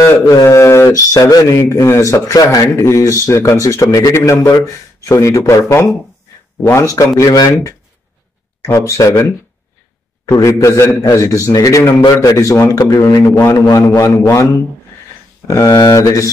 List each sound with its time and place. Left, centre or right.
0.0 s speech: left
10.4 s speech: left